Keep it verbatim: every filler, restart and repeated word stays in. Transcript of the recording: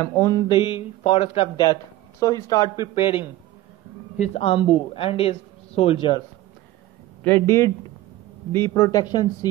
On the forest of death. So he started preparing his Ambu and his soldiers. They did the protection.